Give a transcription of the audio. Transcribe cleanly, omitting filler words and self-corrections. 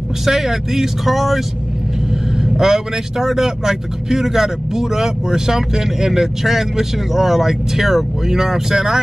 Say that these cars, when they start up, like the computer got to boot up or something, and the transmissions are like terrible. You know what I'm saying? I